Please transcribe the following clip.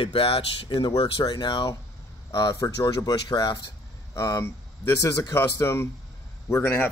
A batch in the works right now for Georgia Bushcraft. This is a custom. We're gonna have